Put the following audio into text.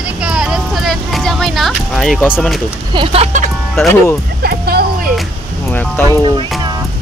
Dekat restoran Hajah Mainah. Ah, ya, kawasan mana tu? Tak tahu. Tak tahu weh. Oh, aku tahu.